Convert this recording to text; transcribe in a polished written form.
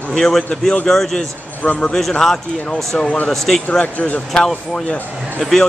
I'm here with Nabil Guirges from Revision Hockey and also one of the state directors of California. Nabil,